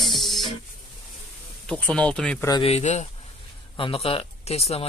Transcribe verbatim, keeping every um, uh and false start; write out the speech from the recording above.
To'qson olti ming пробег da. Mana bunaqa Tesla.